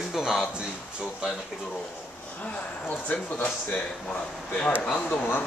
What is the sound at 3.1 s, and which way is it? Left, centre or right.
Speech, left.